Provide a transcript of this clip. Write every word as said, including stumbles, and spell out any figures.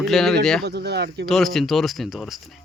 ಏನಾದ್ರು ಇದೆಯಾ? ತೋರಿಸ್ತೀನಿ, ತೋರಿಸ್ತೀನಿ, ತೋರಿಸ್ತೀನಿ.